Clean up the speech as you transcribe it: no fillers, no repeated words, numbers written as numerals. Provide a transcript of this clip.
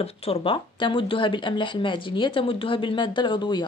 التربة، تمدها بالأملاح المعدنية، تمدها بالمادة العضوية.